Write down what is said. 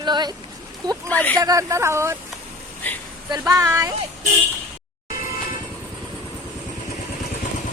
खूप मज्जा करणार आहोत. चल, बाय.